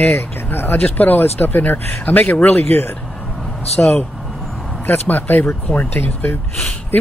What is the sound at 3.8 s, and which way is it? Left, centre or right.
Speech, left.